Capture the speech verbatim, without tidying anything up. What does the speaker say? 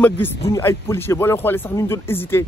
Ma gis duñu ay policier. Boo leen xoolee sax ñu doon hésité.